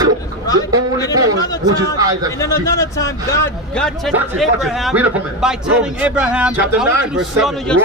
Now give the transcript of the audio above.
Right? The only boy, which is Isaac. And then another time, God tested Abraham by telling Abraham, I want chapter 9, verse you to slaughter 7. your